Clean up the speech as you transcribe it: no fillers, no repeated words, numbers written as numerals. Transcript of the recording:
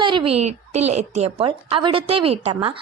ഒരു വീട്ടിൽ എത്തിയപ്പോൾ അവിടുത്തെ വീട്ടമ്മ